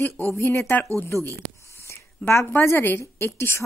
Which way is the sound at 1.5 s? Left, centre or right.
Left.